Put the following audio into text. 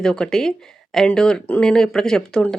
ఇదొకటి. అండ్ నేను ఎప్పటికీ చెప్తూ ఉంటాను.